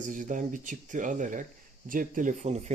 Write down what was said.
Yazıcıdan bir çıktı alarak cep telefonu.